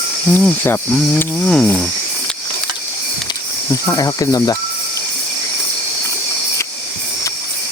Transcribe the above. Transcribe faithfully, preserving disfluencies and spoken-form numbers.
อืมแซ่บอืม ให้เขากินนำได้。